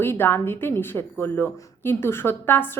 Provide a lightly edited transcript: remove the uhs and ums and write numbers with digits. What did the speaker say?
দান দিতে নিষেধ করল। কিন্তু সত্যাশ্রয়।